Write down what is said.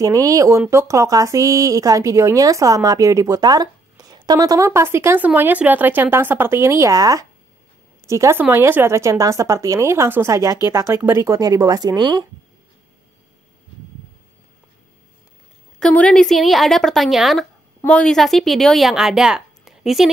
Sini untuk lokasi iklan videonya selama video diputar. Teman-teman pastikan semuanya sudah tercentang seperti ini ya. Jika semuanya sudah tercentang seperti ini, langsung saja kita klik berikutnya di bawah sini. Kemudian di sini ada pertanyaan monetisasi video yang ada. Di sini